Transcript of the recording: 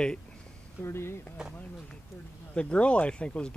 38. 38. Mine was a 39. The girl, I think, was.